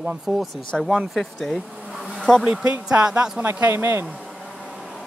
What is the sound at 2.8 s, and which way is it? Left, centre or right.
Speech, right.